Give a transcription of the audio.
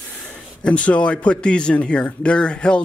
And so I put these in here. They're held